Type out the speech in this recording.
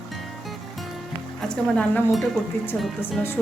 আজকে আমার রান্না মোটে করতে ইচ্ছা করতেছে না।